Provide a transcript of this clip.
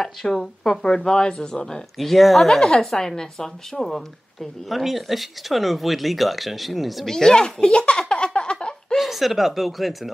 Actual proper advisors on it. Yeah. I remember her saying this, I'm sure, on BBUS. I mean, if she's trying to avoid legal action, she needs to be careful. Yeah. She said about Bill Clinton,